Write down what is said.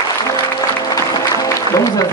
Vamos a